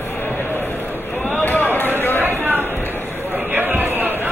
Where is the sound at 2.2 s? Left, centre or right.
Right.